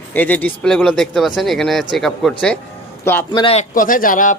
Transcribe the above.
এই যে ডিসপ্লেগুলো দেখতে পাচ্ছেন, এখানে চেক আপ করছে। তো আপনারা এক কথায় যারা